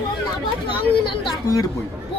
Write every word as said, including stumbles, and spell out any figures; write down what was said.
Speed പോയി.